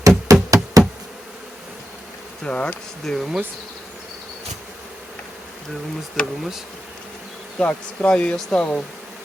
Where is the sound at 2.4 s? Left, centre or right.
Centre.